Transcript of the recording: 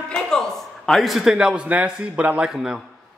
Pickles. I used to think that was nasty, but I like them now.